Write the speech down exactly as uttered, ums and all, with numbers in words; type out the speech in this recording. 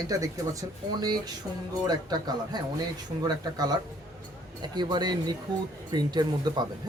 এটা দেখতে পাচ্ছেন অনেক সুন্দর একটা কালার, হ্যাঁ অনেক সুন্দর একটা কালার, একেবারে নিখুঁত প্রিন্টের মধ্যে পাবেন। হ্যাঁ।